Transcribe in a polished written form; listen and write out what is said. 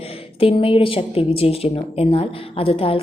തിന്മയുടെ ശക്തി വിജയിക്കുന്നു. എന്നാൽ അത്.